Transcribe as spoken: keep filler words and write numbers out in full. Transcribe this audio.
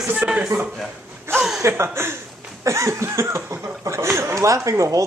Yeah. Yeah. I'm laughing the whole